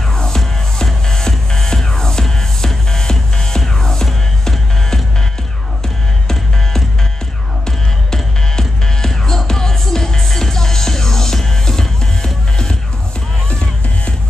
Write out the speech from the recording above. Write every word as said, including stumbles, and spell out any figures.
The ultimate seduction.